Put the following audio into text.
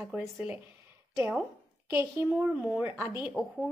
কৰিছিলে। তেওঁ কেহিমূৰ, মোৰ আদি অসুৰ।